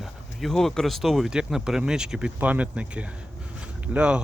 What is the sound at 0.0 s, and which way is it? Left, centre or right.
Speech, centre.